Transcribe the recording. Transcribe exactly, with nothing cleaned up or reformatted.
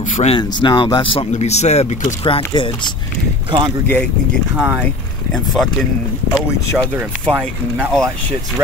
Friends. Now, that's something to be said because crackheads congregate and get high and fucking owe each other and fight and all that shit's.